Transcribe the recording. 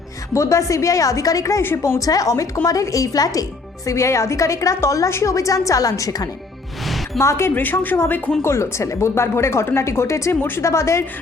বুধবার সিবিআই আধিকারিকরা এসে পৌঁছায় অমিত কুমারের এই ফ্ল্যাটে। সিবিআই আধিকারিকরা তল্লাশি অভিযান চালান সেখানে। মাকে নৃশংসভাবে খুন করল ছেলে। বুধবার ভোরে ঘটনাটি ঘটেছে মুর্শিদাবাদের।